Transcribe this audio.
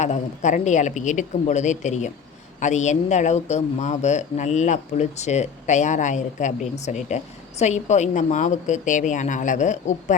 அதாவது கரண்டியால் இப்படி எடுக்கும் பொழுதே தெரியும் அது எந்த அளவுக்கு மாவு நல்லா புளிச்சு தயாராகிருக்கு அப்படின்னு சொல்லிட்டு. ஸோ இப்போ இந்த மாவுக்கு தேவையான அளவு உப்பு.